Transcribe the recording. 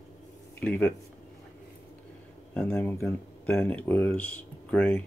Leave it. And then we're going. Then it was grey.